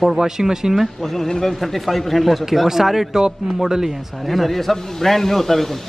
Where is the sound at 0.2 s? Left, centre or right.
Centre.